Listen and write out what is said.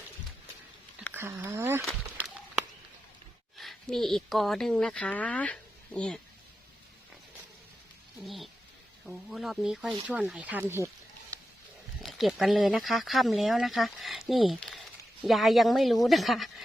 นะคะ นี่อีกกอหนึ่งนะคะ เนี่ย นี่ โอ้รอบนี้ค่อยชั่วหน่อยทันเห็ด เก็บกันเลยนะคะค่ำแล้วนะคะ นี่ ยายยังไม่รู้นะคะ